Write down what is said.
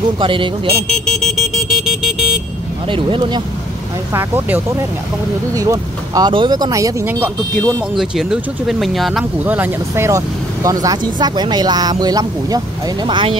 Luôn qua đây đây con tiếng này. Nó đầy đủ hết luôn nhá. Đấy, pha cốt đều tốt hết ạ, không có thiếu thứ gì luôn. Đối với con này thì nhanh gọn cực kỳ luôn, mọi người chỉ đưa trước cho bên mình 5 củ thôi là nhận được xe rồi. Còn giá chính xác của em này là 15 củ nhá. Đấy, nếu mà ai